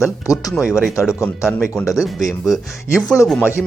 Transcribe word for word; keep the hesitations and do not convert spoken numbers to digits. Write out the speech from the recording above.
புற்றுநோய் வரை தடுக்கும் தன்மை கொண்டது வேம்பு. இவ்வளவு மகிமை.